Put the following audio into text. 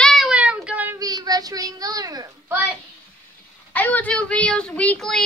Today we're going to be retroing the living room, but I will do videos weekly.